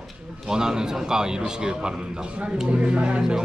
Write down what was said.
원하는 성과 이루시길 바랍니다. 새해 복